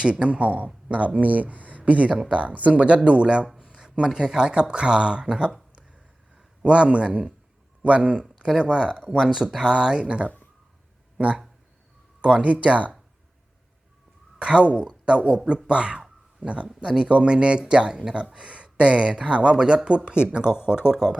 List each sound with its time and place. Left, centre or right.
0.0 s speech: right
5.7 s a sound: right
6.7 s a man's voice: right
9.2 s speech: centre
9.8 s speech: right
10.2 s a sound: left
12.2 s speech: right
14.3 s speech: right
16.8 s speech: right